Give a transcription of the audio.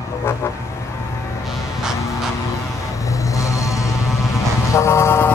(no speech)